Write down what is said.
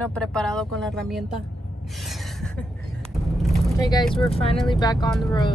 Preparado con la herramienta. Okay guys, we're finally back on the road.